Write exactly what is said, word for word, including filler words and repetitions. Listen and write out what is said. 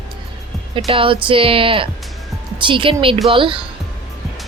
এটা হচ্ছে chicken meatball.